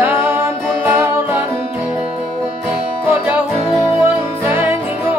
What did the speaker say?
ยามคนลาวลั่นจวน ก็จะหวนแสงหิ่งห้